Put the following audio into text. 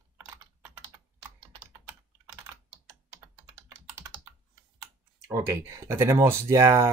Ok, la tenemos ya.